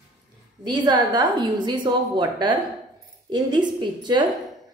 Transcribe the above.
These are the uses of water. In this picture,